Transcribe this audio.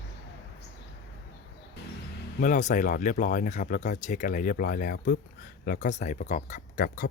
เมื่อเราใส่หลอดเรียบร้อยนะครับ แล้วก็เช็คอะไรเรียบร้อยแล้วปุ๊บเราก็ใส่ประกอบกับเข้า